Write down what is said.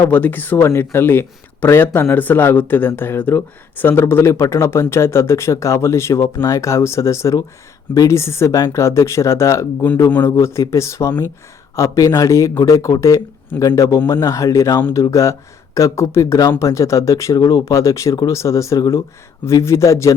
ಒದಗಿಸುವ ನಿಟ್ಟಿನಲ್ಲಿ ಪ್ರಯತ್ನ ನಡೆಸಲಾಗುತ್ತಿದೆ ಅಂತ ಹೇಳಿದರು. ಸಂದರ್ಭದಲ್ಲಿ ಪಟ್ಟಣ ಪಂಚಾಯತ್ ಅಧ್ಯಕ್ಷ ಕಾವಲಿ ಶಿವಪ್ಪ ನಾಯಕ್ ಹಾಗೂ ಸದಸ್ಯರು, ಬಿಡಿಸಿಸಿ ಬ್ಯಾಂಕ್ ಅಧ್ಯಕ್ಷರಾದ ಗುಂಡು ಮುಣುಗು ತಿಪ್ಪೇಸ್ವಾಮಿ, ಅಪ್ಪೇನಹಳ್ಳಿ, ಗುಡೇಕೋಟೆ, ಗಂಡಬೊಮ್ಮನಹಳ್ಳಿ, ರಾಮದುರ್ಗ, ಕಕ್ಕುಪ್ಪಿ ಗ್ರಾಮ ಪಂಚಾಯತ್ ಅಧ್ಯಕ್ಷರುಗಳು, ಉಪಾಧ್ಯಕ್ಷರುಗಳು, ಸದಸ್ಯರುಗಳು, ವಿವಿಧ.